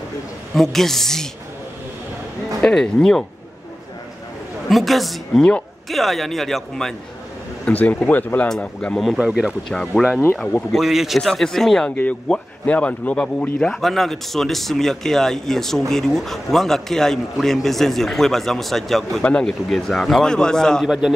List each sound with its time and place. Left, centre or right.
0.6 s a man's voice: centre
2.6 s a man's voice: centre
4.6 s a man's voice: centre
7.6 s speech: left
8.9 s a man's voice: centre
9.2 s speech: centre
9.7 s a man's voice: centre
10.7 s a man's voice: centre
11.1 s a man's voice: centre
12.3 s speech: left
13.2 s a man's voice: centre
20.8 s speech: centre